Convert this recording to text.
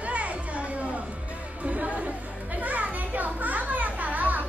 られちゃうよ。うちらね、今日名古屋から。